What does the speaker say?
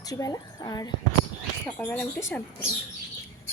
রাত্রিবেলা আর সকালবেলা উঠে শ্যাম্পু করে।